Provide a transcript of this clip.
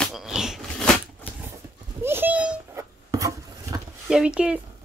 Ya vi qué es.